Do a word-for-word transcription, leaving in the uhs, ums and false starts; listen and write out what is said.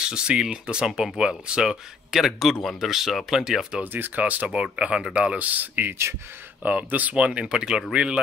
To seal the sump pump well. So get a good one. There's uh, plenty of those. These cost about a hundred dollars each. Uh, this one in particular I really like.